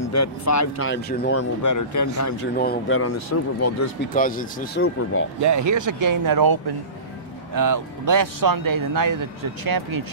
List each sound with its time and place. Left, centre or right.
0.0 s speech: left
0.8 s speech: left
1.4 s speech: left
2.5 s speech: left
3.0 s speech: left
4.1 s speech: centre
5.4 s speech: right